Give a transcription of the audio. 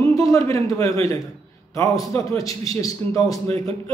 1000 доллар беремін деп айғайлайды. Дауысы да тура Чебышевскийдің дауысындай екен.